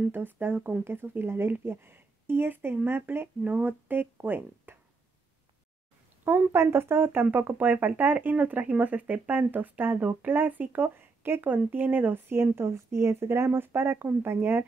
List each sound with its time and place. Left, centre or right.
0.1 s speech: right
6.2 s speech: right